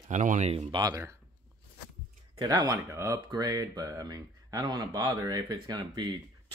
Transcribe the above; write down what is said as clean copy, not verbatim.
I don't want to even bother. Because I wanted to upgrade, but I mean, I don't want to bother if it's going to be